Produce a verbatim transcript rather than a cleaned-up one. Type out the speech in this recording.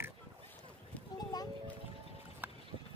Ang ganda.